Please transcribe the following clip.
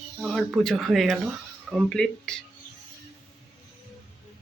আমার পুজো হয়ে গেল কমপ্লিট।